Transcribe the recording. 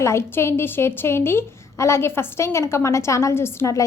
Like చేయండి, share చేయండి. అలాగే ఫస్ట్ టైం కనుక మన ఛానల్ చూస్తున్నట్లయితే.